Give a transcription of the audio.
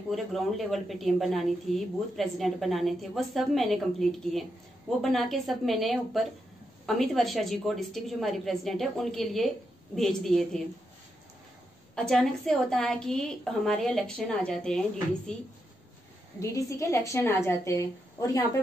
पूरे ground level पे team बनानी थी, बूथ प्रेसिडेंट बनाने थे, वो सब मैंने कंप्लीट किए। वो बना के सब मैंने ऊपर अमित वर्षा जी को, डिस्ट्रिक्ट जो हमारी प्रेसिडेंट है, उनके लिए भेज दिए थे। अचानक से होता है कि हमारे इलेक्शन आ जाते हैं, डीडीसी के इलेक्शन आ जाते हैं और यहाँ पे।